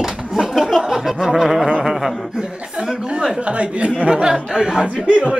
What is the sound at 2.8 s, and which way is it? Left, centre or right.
Speech, right.